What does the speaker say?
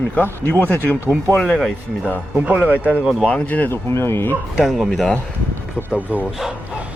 이곳에 지금 돈벌레가 있습니다. 돈벌레가 있다는 건 왕진에도 분명히 있다는 겁니다. 무섭다, 무서워. 씨.